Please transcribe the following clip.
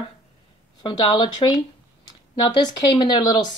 from Dollar Tree. Now this came in their little